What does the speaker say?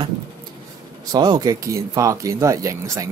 所有嘅鍵，化學鍵都係形成。